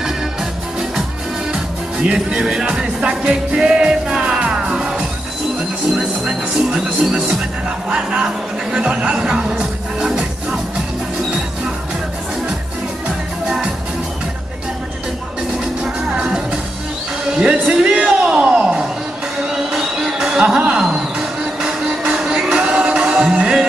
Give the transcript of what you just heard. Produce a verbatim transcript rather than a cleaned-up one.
Y este verano está que quema. Sube, sube, sube, sube, sube, sube la falda, que te quedó larga. Súbete la cresta. Y el silbido. Ajá.